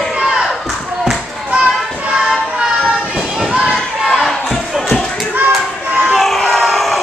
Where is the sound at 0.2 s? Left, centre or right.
Centre.